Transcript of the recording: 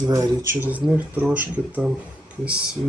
Двері, через них трошки там якесь світло.